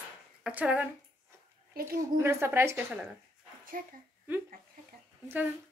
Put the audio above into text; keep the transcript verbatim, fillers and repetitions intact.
अच्छा लगा ना? लेकिन मेरा सरप्राइज कैसा लगा? अच्छा था। अच्छा था। अच्छा था।